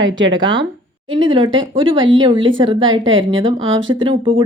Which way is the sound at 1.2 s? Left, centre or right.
Centre.